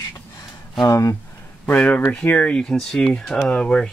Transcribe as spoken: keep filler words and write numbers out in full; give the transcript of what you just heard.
Um, right over here you can see uh, where